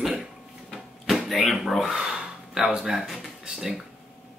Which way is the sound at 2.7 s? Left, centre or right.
Centre.